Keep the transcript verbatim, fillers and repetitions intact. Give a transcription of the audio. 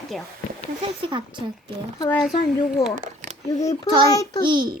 할게요. 셋이 같이 할게요. 봐봐요, 전 요거. 여기 플레이트. 전 이.